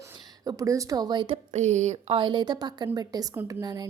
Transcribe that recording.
ఇప్పుడు స్టవ్ అయితే ఆయిల్ అయితే పక్కన పెట్టేసుకుంటున్నానండి.